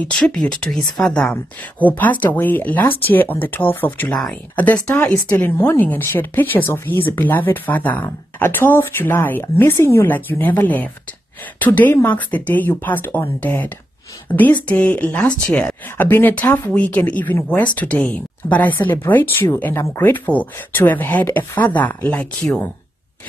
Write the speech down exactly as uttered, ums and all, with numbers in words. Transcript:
Tribute to his father, who passed away last year on the twelfth of July. The star is still in mourning and shared pictures of his beloved father. At twelfth July, missing you like you never left. Today marks the day you passed on, Dad. This day last year has been a tough week and even worse today. But I celebrate you and I'm grateful to have had a father like you.